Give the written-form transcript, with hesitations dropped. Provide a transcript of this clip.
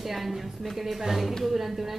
Años. Me quedé paralítico durante un año.